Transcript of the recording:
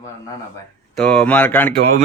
નાના ભાઈ. તો અમારે કારણ કે.